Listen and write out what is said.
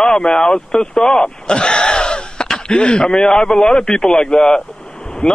Oh, man, I was pissed off. I mean, I have a lot of people like that.